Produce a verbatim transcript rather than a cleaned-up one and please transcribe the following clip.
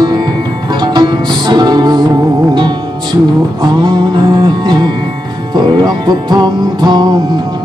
So to honor him, pa-rum-pa-pum-pum.